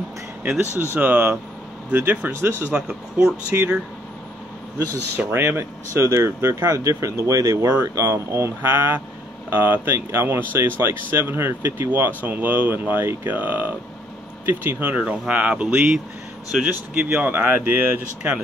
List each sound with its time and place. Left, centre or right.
0.4 s speech: right
4.7 s speech: right
6.5 s speech: right; by 18.4 s centre